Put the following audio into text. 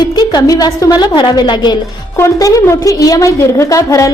तितके कमी व्याज तुम्हाला भरावे लागेल. कोणतेही मोठी EMI दीर्घकाळ भरायला.